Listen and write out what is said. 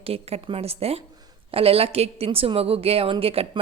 Cake cut ಮಾಡಿಸ್ದೆ. ಅಲ್ಲೆಲ್ಲ cake ತಿನ್ನಿಸು ಮಗುಗೆ, ಅವನಿಗೆ ಕಟ್.